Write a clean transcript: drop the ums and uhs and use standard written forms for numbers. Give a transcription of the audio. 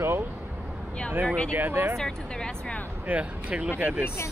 Yeah, we're getting closer to the restaurant. Yeah, take a look at this.